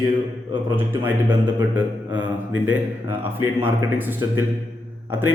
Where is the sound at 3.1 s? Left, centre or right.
Right.